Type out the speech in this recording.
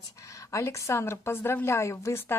Александр, поздравляю, вы стали